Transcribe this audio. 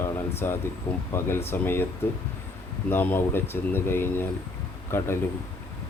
കാണാൻ സാധിക്കും. പകൽ സമയത്ത് നാം അവിടെ ചെന്ന് കഴിഞ്ഞാൽ കടലും.